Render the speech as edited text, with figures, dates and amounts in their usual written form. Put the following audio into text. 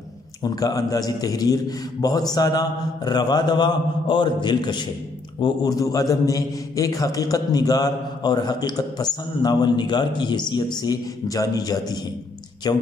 उनका अंदाज़ तहरीर बहुत सादा, रवा दवा और दिलकश है। वो उर्दू अदब में एक हकीकत निगार और हकीकत पसंद नावल निगार की हैसियत से जानी जाती हैं। क्योंकि।